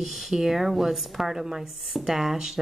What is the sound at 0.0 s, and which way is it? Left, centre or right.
Speech, centre.